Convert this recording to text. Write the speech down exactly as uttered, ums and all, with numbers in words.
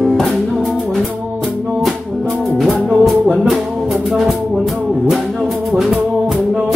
I know, I know, I know, I know, I know, I know, I know, I know, I know, I know, I know.